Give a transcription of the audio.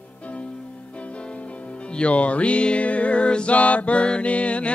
Your ears are burning.